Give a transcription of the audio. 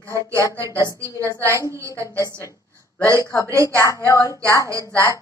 घर के अंदर डसती हुई नजर आएंगी ये कंटेस्टेंट। वेल, खबरें क्या है और क्या है एग्जैक्ट।